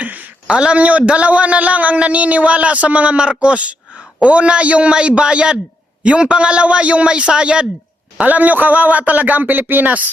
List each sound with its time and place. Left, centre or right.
0.0 s a sound: right
0.4 s a man's voice: right
8.2 s a man's voice: right